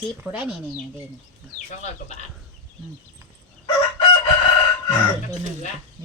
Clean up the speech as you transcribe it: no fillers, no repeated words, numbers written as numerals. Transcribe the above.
10 ผู้ได้นี่ นี่ นี่เด้นี่ 200 กว่าบาท ตัวหนึ่ง